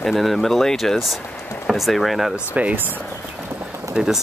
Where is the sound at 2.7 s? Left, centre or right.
Right.